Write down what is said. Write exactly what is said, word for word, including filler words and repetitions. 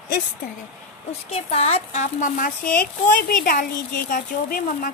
इस तरह। उसके बाद आप मम्मा से कोई भी डाल लीजिएगा, जो भी मम्मा।